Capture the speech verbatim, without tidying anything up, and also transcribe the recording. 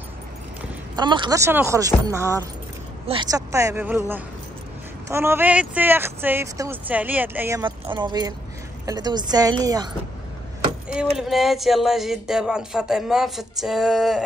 راه ما نقدرش أنا نخرج في النهار، والله حتى الطيبي بالله. طونوبيلتي يا أختي دوزت عليا هاد الأيام الطونوبيل ولا دوزت عليا. ايوا البنات يلا جيت دابا عند فاطمة فت.